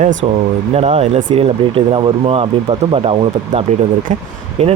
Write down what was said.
So என்னடா எல்லாம் serial update இதெல்லாம் வருமா அப்படின்னு பார்த்தோம். பட் அவங்கள பற்றி தான் அப்டேட் வந்திருக்கு. என்ன.